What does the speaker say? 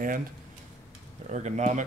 They're ergonomic.